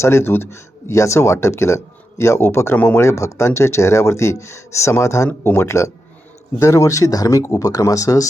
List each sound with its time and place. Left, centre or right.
0.0 s speech: left
2.7 s speech: left
3.0 s speech: left
5.3 s speech: left
5.6 s speech: left